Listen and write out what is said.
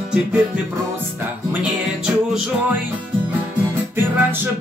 Теперь ты просто мне чужой. Ты раньше.